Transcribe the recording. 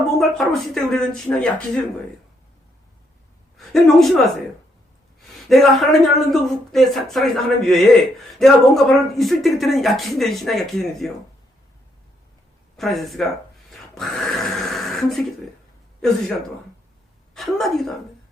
뭔가를 바라볼 때 우리는 신앙이 약해지는 거예요. 여러분 명심하세요. 내가 하나님이라는 그 내 살아계신 하나님 외에 내가 뭔가 바로 있을 때 그때는 약해진대, 신앙이 약해지는지요. 프란시스가 밤새 기도해요. 6시간 동안 한마디 기도합니다.